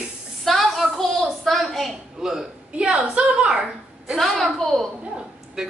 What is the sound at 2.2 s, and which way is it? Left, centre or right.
A woman's voice, centre.